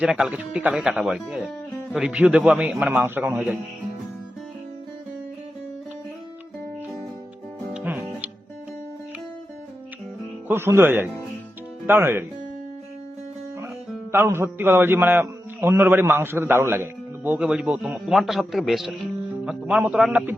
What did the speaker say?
না, কালকে ছুটি, কালকে কাটাবো আর কি, ঠিক আছে? তো রিভিউ দেবো আমি, মানে মাংসটা কেমন হয়ে যায়। খুব সুন্দর হয়ে যায় আর কি, দারুণ হয়ে যায় আর কি, মানে দারুণ। সত্যি কথা বলছি, মানে অন্যর বাড়ি মাংস খেতে দারুণ লাগে। কিন্তু বউকে বলছি, বউ তোমারটা সব থেকে বেস্ট আর কি, মানে তোমার মতো রান্না।